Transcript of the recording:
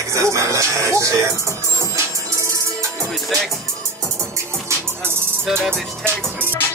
'Cause that's my last shit. You be sexy. Tell that bitch text me.